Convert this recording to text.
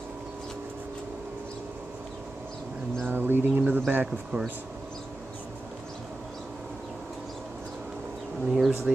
And leading into the back, of course. And here's the